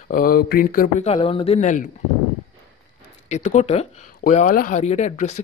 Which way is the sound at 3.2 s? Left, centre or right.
Left.